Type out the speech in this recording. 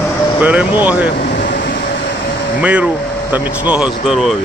Перемоги, миру та міцного здоров'я.